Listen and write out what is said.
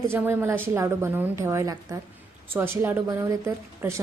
त्याच्यामुळे मला असे लाडू बनवून ठेवावे लागतात. सो असे लाडू बनवले तर.